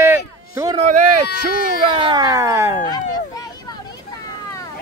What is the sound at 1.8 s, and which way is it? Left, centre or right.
Speech, centre.